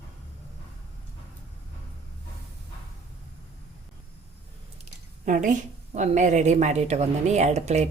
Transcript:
ನೋಡಿ, ಒಮ್ಮೆ ರೆಡಿ ಮಾಡಿ ಇಟ್ಕೊಂಡೀನಿ. 2 ಪ್ಲೇಟ್.